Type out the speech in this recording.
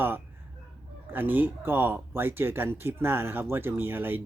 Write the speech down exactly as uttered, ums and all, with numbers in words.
อันนี้ก็ไว้เจอกันคลิปหน้านะครับ ว่าจะมีอะไร